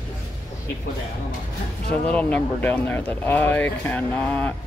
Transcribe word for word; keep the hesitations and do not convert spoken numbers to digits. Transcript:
There's a little number down there that I cannot.